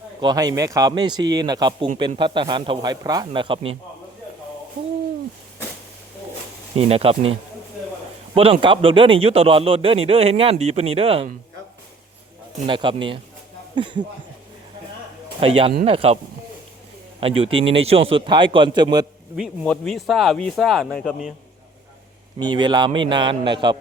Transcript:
ก็ให้แม่ขาวแม่ชีนะครับปรุงเป็นภัตตาหารถวายพระนะครับนี่ นี่นะครับนี่ บ่ต้องกลับดอกเด้อนี่อยู่ตลอดโลดเด้อนี่เด้อเห็นงานดีปะนี่เด้อ นะครับนี่ ขยันนะครับ อยู่ที่นี่ในช่วงสุดท้ายก่อนจะหมดวีซ่านะครับนี่ มีเวลาไม่นานนะครับ